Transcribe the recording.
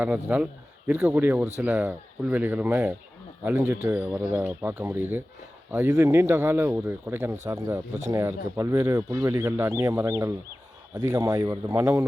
காரணத்தினால் இருக்கக்கூடிய ஒரு சில புல்வெளிகளுமே அழிஞ்சிட்டு வரதை பார்க்க முடியுது. இது நீண்ட கால ஒரு கொடைக்கானல் சார்ந்த பிரச்சனையாக இருக்குது. பல்வேறு புல்வெளிகளில் அந்நிய மரங்கள் அதிகமாகி வருது. மணவு.